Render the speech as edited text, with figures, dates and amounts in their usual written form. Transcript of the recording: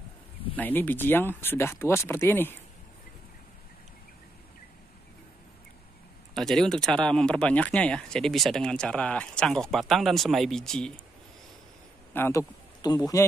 Nah, ini biji yang sudah tua seperti ini. Nah, jadi untuk cara memperbanyaknya ya, jadi bisa dengan cara cangkok batang dan semai biji. Nah, untuk tumbuhnya